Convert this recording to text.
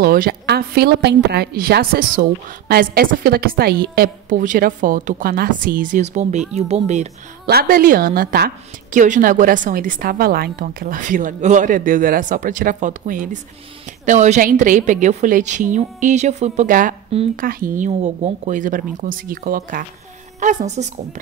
Loja, a fila para entrar já cessou, mas essa fila que está aí é pro povo tirar foto com a Narcisa e o bombeiro lá da Eliana, tá? Que hoje na inauguração ele estava lá, então aquela fila, glória a Deus, era só para tirar foto com eles. Então eu já entrei, peguei o folhetinho e já fui pegar um carrinho ou alguma coisa para mim conseguir colocar as nossas compras.